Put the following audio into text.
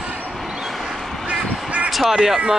Tidy up my